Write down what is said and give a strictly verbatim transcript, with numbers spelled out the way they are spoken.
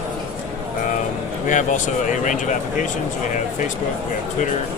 Um, we have also a range of applications. We have Facebook, we have Twitter.